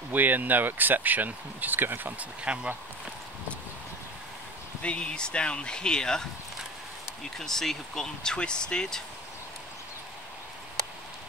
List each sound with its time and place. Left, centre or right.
0.1 s speech: right
2.4 s speech: centre
4.8 s speech: centre
7.3 s speech: centre